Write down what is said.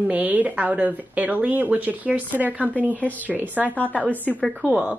Made out of Italy, which adheres to their company history. So I thought that was super cool.